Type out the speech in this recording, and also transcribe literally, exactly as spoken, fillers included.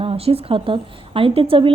अशीच खातात आणि ते चवीला.